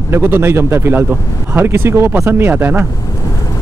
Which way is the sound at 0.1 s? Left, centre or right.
Right.